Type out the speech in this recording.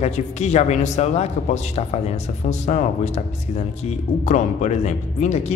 Aplicativo que já vem no celular, que eu posso estar fazendo essa função. Eu vou estar pesquisando aqui o Chrome, por exemplo. Vindo aqui,